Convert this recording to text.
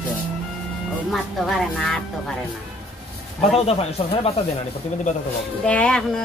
ও মাততে পারে না, আটতে পারে না। ভাতা উতা পায়, সরকারে ভাতা দেয় না নি? প্রতিবন্ধী ভাতা তো পায়। দেয়, এখন।